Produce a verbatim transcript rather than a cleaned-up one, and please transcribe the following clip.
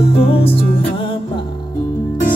Supposed to hammer.